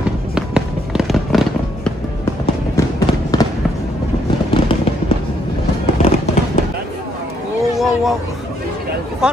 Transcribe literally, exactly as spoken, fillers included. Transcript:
Oh, wow, wow.